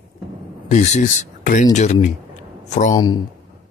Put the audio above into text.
This is train journey from